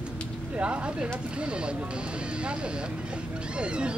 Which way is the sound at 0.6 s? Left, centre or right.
Right.